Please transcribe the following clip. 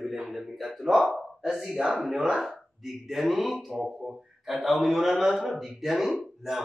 ብለን እንደሚቀጥለው እዚህ ጋር ምን ይሆናል? 21። ቀጣዩ ምን ይሆናል ማለት ነው? 22።